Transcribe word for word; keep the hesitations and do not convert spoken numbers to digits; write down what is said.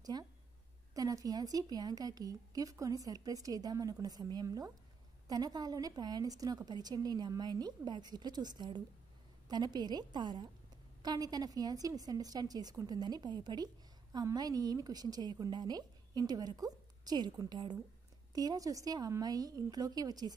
తన fiancée ప్రియాంకకి gift కొని surprise చేద్దామనుకున్న సమయంలో తన కారులోనే ప్రయాణిస్తున్న ఒక పరిచయం లేని అమ్మాయిని బ్యాక్ సీట్లో చూస్తాడు. తన పేరే తార. కానీ తన ఫియాన్సీ మిస్అండర్స్టాండ్ చేసుకుంటుందని భయపడి ఆ అమ్మాయిని ఏమి క్వశ్చన్ చేయకుండానే ఇంటి వరకు చేరుకుంటాడు. తీరా చూస్తే ఆ అమ్మాయి ఇంట్లోకి వచ్చేసి.